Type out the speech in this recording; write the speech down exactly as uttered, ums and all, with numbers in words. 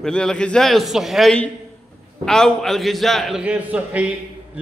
من الغذاء الصحي أو الغذاء الغير صحي.